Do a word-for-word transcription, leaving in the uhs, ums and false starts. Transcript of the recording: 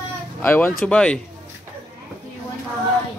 I want to buy.